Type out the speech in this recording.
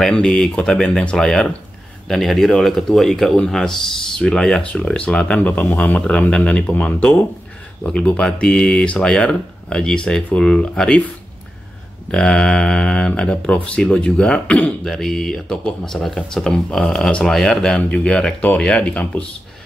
Di Kota Benteng Selayar dan dihadiri oleh Ketua IKA Unhas Wilayah Sulawesi Selatan Bapak Muhammad Ramdan Dani Pomanto, Wakil Bupati Selayar Haji Saiful Arif, dan ada Prof. Silo juga dari tokoh masyarakat Selayar dan juga rektor ya di kampus.